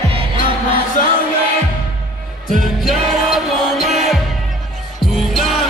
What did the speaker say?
La pasas bien, te quiero comer.